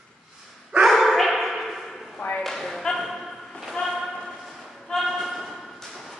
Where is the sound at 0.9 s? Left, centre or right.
Centre.